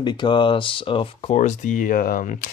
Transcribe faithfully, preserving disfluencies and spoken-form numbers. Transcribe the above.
Because of course the um,